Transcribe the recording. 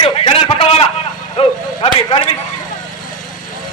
జనాలు పక్క వాళ్ళ. కాపీ.